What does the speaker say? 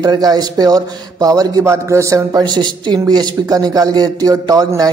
का इस पे। और पावर की बात करें 7.16 bhp का निकाल के देती है और टॉर्क।